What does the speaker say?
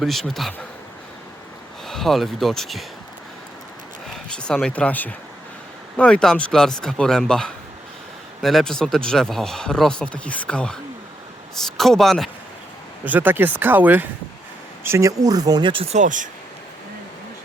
Byliśmy tam. Ale widoczki. Przy samej trasie. No i tam Szklarska Poręba. Najlepsze są te drzewa, o, rosną w takich skałach. Skubane, że takie skały się nie urwą, nie czy coś.